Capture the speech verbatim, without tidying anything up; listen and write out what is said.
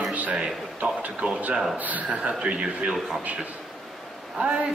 You say, Doctor Gorzell, do you feel conscious? I